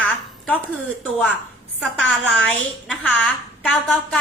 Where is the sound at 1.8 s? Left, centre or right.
Centre.